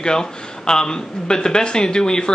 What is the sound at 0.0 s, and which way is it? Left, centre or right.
Speech, centre.